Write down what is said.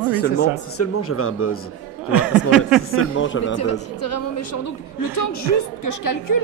Oui, si seulement j'avais un buzz. Tu vois, à ce moment-là, si seulement j'avais un buzz. C'est vraiment méchant. Donc, le temps que juste que je calcule.